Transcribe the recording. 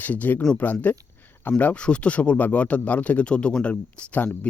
যে কোনো প্রান্তে আমরা সুস্থ সবলভাবে, অর্থাৎ 12 থেকে 14 ঘন্টার স্থান।